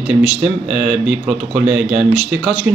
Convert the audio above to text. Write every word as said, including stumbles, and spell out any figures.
Getirmiştim. Ee, bir protokolle gelmişti. Kaç gün